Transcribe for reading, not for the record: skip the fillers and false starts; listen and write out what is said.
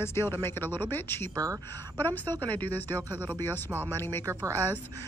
This deal to make it a little bit cheaper, but I'm still going to do this deal because it'll be a small money maker for us.